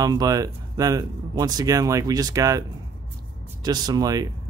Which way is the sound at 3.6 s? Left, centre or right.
Centre.